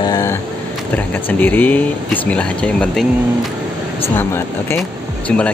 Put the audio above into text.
Berangkat sendiri, bismillah aja, yang penting selamat. Oke, jumpa lagi.